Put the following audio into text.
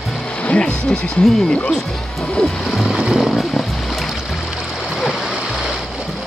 Yes, this is Niinikoski.